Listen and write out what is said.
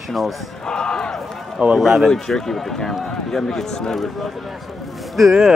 Nationals. Oh, 11. You're really jerky with the camera. You gotta make it smooth. Yeah.